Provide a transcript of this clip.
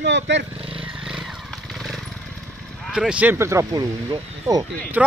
Sempre troppo lungo. Oh,